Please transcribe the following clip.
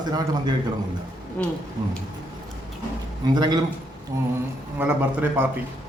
സ്ഥിരമായിട്ട് മന്തി കഴിക്കാറൊന്നുമില്ല. എന്തെങ്കിലും വല്ല ബർത്ത്ഡേ പാർട്ടി.